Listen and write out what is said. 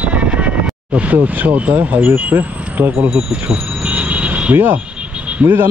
सबसे अच्छा होता है हाईवेज पे ट्रक वालों से पूछो, भैया मुझे जाना।